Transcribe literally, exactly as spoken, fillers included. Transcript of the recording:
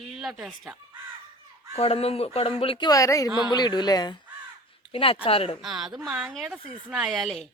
നല്ല ടേസ്റ്റാ. കൊടമ്പ കൊടമ്പുളിക്ക് പകരം ഇരുമ്പമ്പുളി ഇടൂല്ലേ? പിന്നെ അച്ചാറിടും. ആ, അത് മാങ്ങയുടെ സീസൺ ആയാലേ.